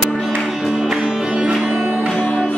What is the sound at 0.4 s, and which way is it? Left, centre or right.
Music, centre.